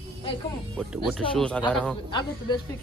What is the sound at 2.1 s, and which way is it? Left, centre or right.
Speech, centre.